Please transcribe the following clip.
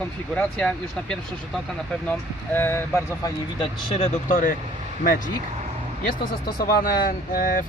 Konfiguracja już na pierwszy rzut oka na pewno bardzo fajnie widać trzy reduktory Magic. Jest to zastosowane w